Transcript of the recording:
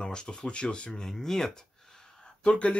Что случилось у меня. Нет. Только